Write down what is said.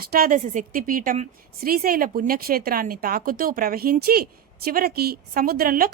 అష్టాదశ శక్తిపీఠం, శ్రీశైల పుణ్యక్షేత్రాన్ని తాకుతూ ప్రవహించి చివరికి సముద్రంలో.